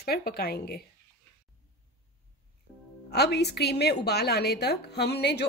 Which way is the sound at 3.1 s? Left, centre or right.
Left.